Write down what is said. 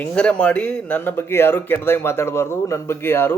ಹೆಂಗಾರೆ ಮಾಡಿ ನನ್ನ ಬಗ್ಗೆ ಯಾರೂ ಕೆಟ್ಟದಾಗಿ ಮಾತಾಡಬಾರ್ದು, ನನ್ನ ಬಗ್ಗೆ ಯಾರೂ.